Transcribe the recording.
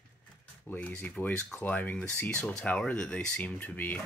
Lazy boys climbing the Cecil Tower that they seem to be